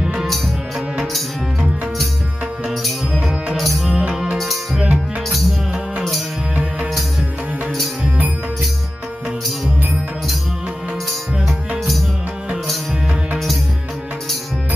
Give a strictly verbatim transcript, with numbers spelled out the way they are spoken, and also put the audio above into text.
खातिर कहाँ कहाँ कति धाए, कहाँ कहाँ कति धाए।